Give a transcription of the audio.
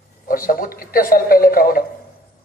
और सबूत कितने साल पहले का होना?